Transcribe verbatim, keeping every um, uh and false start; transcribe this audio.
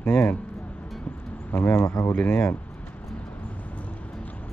Na yan. Mamaya makahuli na yan.